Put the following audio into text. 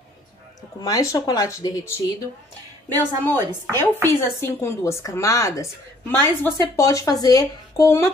Tô com mais chocolate derretido. Meus amores, eu fiz assim com duas camadas, mas você pode fazer com uma